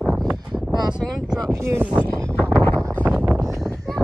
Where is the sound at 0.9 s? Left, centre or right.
Centre.